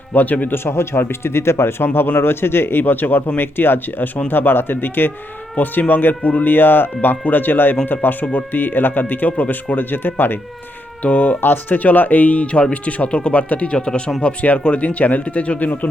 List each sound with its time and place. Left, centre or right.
0.1 s speech: left
0.5 s speech: left
5.6 s speech: left
11.0 s speech: left
11.3 s speech: left